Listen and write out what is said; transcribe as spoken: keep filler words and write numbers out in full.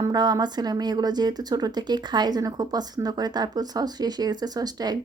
আমরাও আমার ছেলে মেয়েগুলো যেহেতু ছোটো থেকে খায়, এই জন্য খুব পছন্দ করে। তারপর সস শেষ হয়ে গেছে, সসটা।